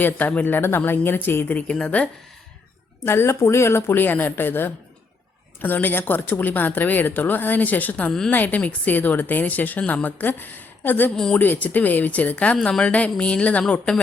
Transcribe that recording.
എത്താൻ വേണ്ടിയിട്ടാണ് നമ്മളിങ്ങനെ ചെയ്തിരിക്കുന്നത്. നല്ല പുളിയുള്ള പുളിയാണ് കേട്ടോ ഇത്. അതുകൊണ്ട് ഞാൻ കുറച്ച് പുളി മാത്രമേ എടുത്തുള്ളൂ. അതിനുശേഷം നന്നായിട്ട് മിക്സ് ചെയ്ത് കൊടുത്തതിന് ശേഷം നമുക്ക് അത് മൂടി വെച്ചിട്ട് വേവിച്ചെടുക്കാം. നമ്മളുടെ മീനിൽ നമ്മൾ ഒട്ടും